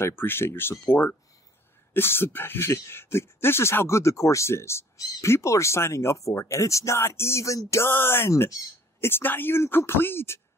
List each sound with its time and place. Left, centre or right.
0.0 s speech: left
2.0 s speech: left